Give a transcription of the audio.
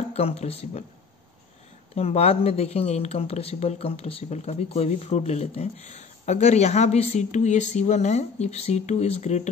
Compressible. तो हम बाद में देखेंगे इनकम्प्रेसिबल कंप्रेसिबल का भी, कोई भी फ्लूइड ले लेते हैं। अगर यहाँ भी C2 ये C1 है, if C2 is greater